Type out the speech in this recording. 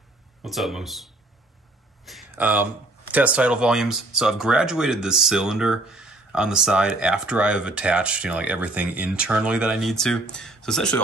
What's up, Moose? Test tidal volumes. So I've graduated this cylinder on the side after I have attached, like everything internally that I need to. So essentially